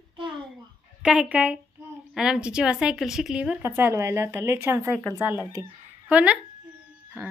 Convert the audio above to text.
काय काय? आणि आमची चिवा सायकल शिकली बरं का चालवायला, आता लय छान सायकल चालवते हो ना. हां.